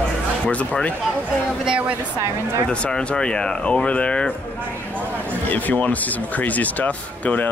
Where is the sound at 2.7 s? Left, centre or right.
Left.